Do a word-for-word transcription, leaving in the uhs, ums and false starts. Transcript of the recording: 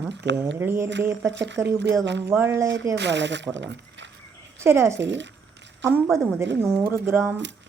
കേരളീയരുടെ പച്ചക്കറി ഉപയോഗം വളരെ വളരെ കുറവാണ്. ശരാശരി അമ്പത് മുതൽ നൂറ് ഗ്രാം.